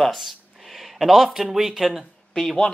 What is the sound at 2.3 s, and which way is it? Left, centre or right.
Speech, centre.